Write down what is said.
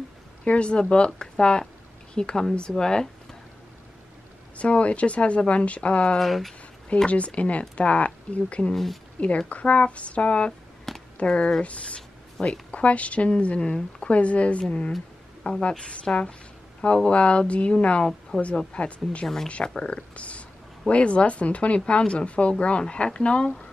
Here's the book that he comes with. So it just has a bunch of pages in it that you can either craft stuff, there's like questions and quizzes and all that stuff. How well do you know Pozo Pets and German Shepherds? Weighs less than 20 pounds when full grown. Heck no.